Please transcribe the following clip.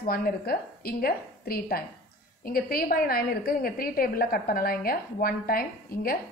1 இருக்குது, இங்கே 3 டைம். இங்கே 3 by 9 இருக்குது. இங்கே 3 டேபிளில் கட் பண்ணலாம். இங்கே 1 டைம், இங்கே.